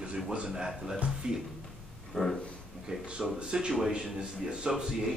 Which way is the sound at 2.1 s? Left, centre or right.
Centre.